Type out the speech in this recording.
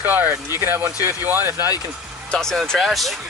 Card. You can have one too if you want. If not, you can toss it in the trash.